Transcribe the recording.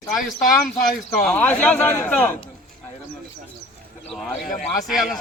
సాధిస్తాం, సాధిస్తాం. ఆశయాలు సాధిస్తాం. ఆశయాలను.